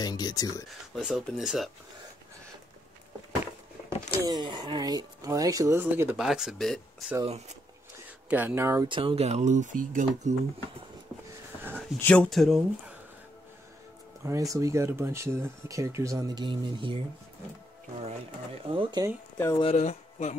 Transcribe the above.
And get to it. Let's open this up. Yeah, alright. Well, actually, let's look at the box a bit. So, got Naruto, got Luffy, Goku, Jotaro. Alright, so we got a bunch of characters on the game in here. Alright, okay. Got a lot.